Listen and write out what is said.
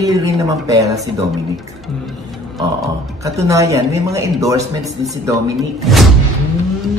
Rin naman pera si Dominic. Oo. Katunayan, may mga endorsements din si Dominic.